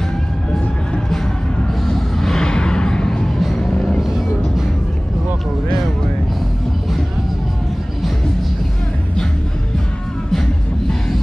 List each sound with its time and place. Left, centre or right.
1.9 s a sound: centre
3.3 s music: centre
3.7 s music: left
10.3 s music: centre